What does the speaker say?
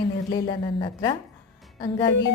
ಏನಿರಲಿಲ್ಲ ನನ್ನ ಹತ್ರ. ಹಂಗಾಗಿ.